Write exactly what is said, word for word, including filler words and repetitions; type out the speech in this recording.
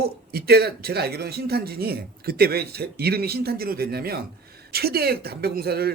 이때 제가 알기로는 신탄진이 그때 왜 제- 이름이 신탄진으로 됐냐면 최대 담배 공사를.